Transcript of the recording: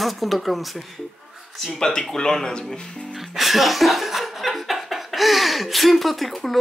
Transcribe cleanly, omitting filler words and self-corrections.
Simpaticulonas.com, sí. Simpaticulonas, güey. Simpaticulonas.